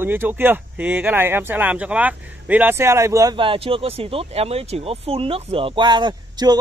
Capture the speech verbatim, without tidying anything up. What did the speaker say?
Như chỗ kia thì cái này em sẽ làm cho các bác. Vì là xe này vừa về chưa có xì tút, em mới chỉ có phun nước rửa qua thôi, chưa có.